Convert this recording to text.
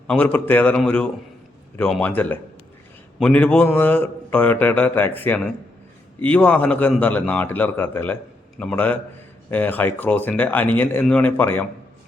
നമുക്കൊരു പ്രത്യേകതരം ഒരു രോമാഞ്ചല്ലേ. മുന്നിൽ പോകുന്നത് ടൊയോട്ടയുടെ ടാക്സിയാണ്. ഈ വാഹനമൊക്കെ എന്താണല്ലേ നാട്ടിലിറക്കാത്തല്ലേ? നമ്മുടെ ഹൈക്രോസിന്റെ അനിയൻ എന്ന് വേണമെങ്കിൽ പറയാം.